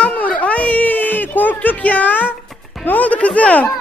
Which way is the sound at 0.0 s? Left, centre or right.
Left.